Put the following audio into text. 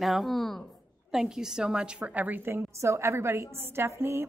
Now, thank you so much for everything. So everybody, Stephanie